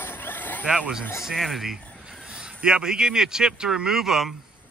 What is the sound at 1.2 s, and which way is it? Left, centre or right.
Speech, centre.